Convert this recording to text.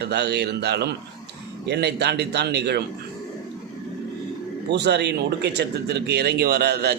இருந்தாலும் என்னை தாண்டித்தான் நிகழும். பூசாரியின் உடுக்கை சத்தத்திற்கு இறங்கி வராத.